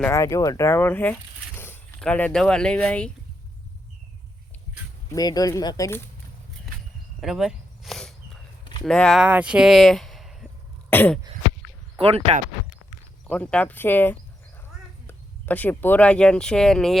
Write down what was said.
આ જુઓ, ડ્રાવણ છે. કાલે દવા લેવા આવી, બે ડોલમાં કરી, બરાબર. ને આ છે કોન્ટાપ, કોન્ટાપ છે, પછી પોરાજન છે ને.